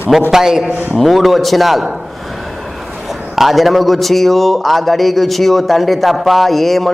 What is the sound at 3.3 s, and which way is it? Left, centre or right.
Speech, centre.